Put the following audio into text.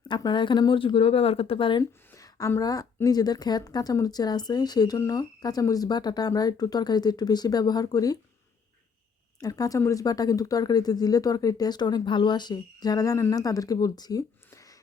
আপনারা এখানে মরিচ গুঁড়োও ব্যবহার করতে পারেন। আমরা নিজেদের ক্ষেত কাঁচামরিচের আছে, সেই জন্য কাঁচামরিচ বাটাটা আমরা একটু তরকারিতে একটু বেশি ব্যবহার করি। আর কাঁচামরিচ বাটা কিন্তু তরকারিতে দিলে তরকারির টেস্ট অনেক ভালো আসে। যারা জানেন না তাদেরকে বলছি।